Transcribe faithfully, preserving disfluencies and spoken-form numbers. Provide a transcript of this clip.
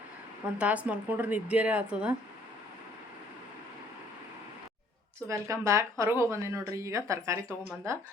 ಒಂದು ತಾಸು ಮಲ್ಕೊಂಡ್ರೆ ನಿದ್ದೆರೇ ಆಗ್ತದ. So welcome back. ಹೊರಗೆ ಹೋಗಿ ಬಂದೆ ನೋಡ್ರಿ, ಈಗ ತರಕಾರಿ ತೊಗೊಂಬಂದ.